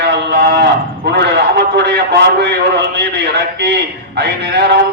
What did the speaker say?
அல்லாஹ் உன்னுடைய ரஹமத்துடைய பார்வையை இவர்கள் மீது இறக்கி 5 நேரம்.